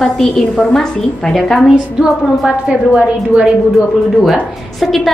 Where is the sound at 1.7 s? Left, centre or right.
Centre.